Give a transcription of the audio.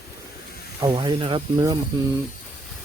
เอาไว้นะครับ เนื้อมัน